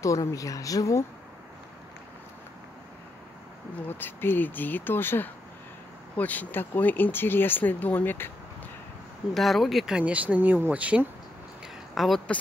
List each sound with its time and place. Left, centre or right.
0.0 s a woman's voice: left
3.9 s speech: left
9.3 s speech: centre
9.9 s speech: centre
11.9 s speech: centre